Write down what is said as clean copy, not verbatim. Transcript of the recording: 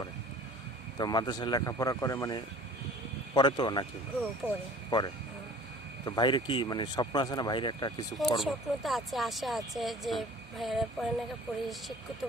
তো মাদ্রাসায় লেখাপড়া করে, মানে পড়ে তো নাকি? পড়ে। পড়ে। তো বাইরে কি মানে স্বপ্ন আছে না বাইরে একটা কিছু করবো? হ্যাঁ, স্বপ্ন তো আছে, আশা আছে যে ভাইয়ারা পড়ালেখা করে শিক্ষিত।